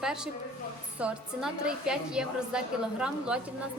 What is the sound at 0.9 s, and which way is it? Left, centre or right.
A woman's voice, centre.